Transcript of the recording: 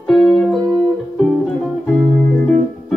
(no speech)